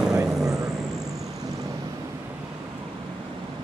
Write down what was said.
Right, Carter.